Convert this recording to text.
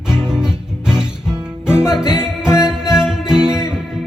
Dumating man ang dilim.